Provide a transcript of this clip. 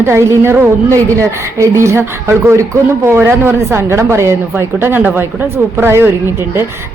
ഐലൈനറോ ഒന്നും എഴുതിയില്ല. അവൾക്ക് ഒരുക്കൊന്നും പോരാന്ന് പറഞ്ഞ് സങ്കടം പറയായിരുന്നു. ഫൈക്കുട്ടൻ കണ്ടോ, ഫൈക്കുട്ടൻ സൂപ്പറായി ഒരുങ്ങിയിട്ടുണ്ട്.